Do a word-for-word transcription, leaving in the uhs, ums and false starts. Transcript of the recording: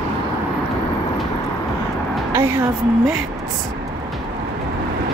I have met.